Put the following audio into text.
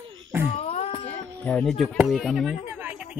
Ya, ini Jokowi kami.